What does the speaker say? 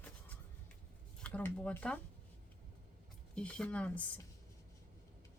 Робота і фінанси.